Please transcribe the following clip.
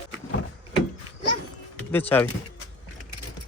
दे चावी.